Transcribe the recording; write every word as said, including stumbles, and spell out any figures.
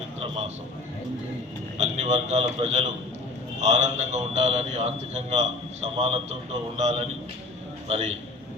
పవిత్ర మాసం. అన్ని వర్గాల ప్రజలు ఆనందంగా ఉండాలని, ఆర్థికంగా సమానత్వంతో ఉండాలని మరి.